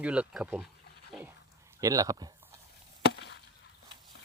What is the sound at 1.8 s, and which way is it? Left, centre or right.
Speech, centre.